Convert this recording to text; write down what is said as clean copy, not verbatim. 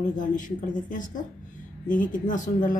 Garnishing कर देते हैं इसका। देखिए कितना सुंदर।